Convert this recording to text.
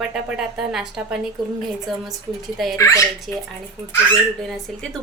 पटापट आता नाश्ता पाणी करून घ्यायचं, मग स्कूलची तयारी करायची आणि पुढचं जे रुटीन असेल ते.